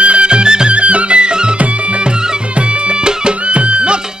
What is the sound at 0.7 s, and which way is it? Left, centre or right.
Music, right.